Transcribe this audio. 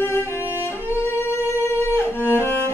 (no speech)